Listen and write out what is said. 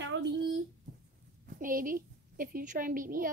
That'll be me. Maybe. If you try and beat me up.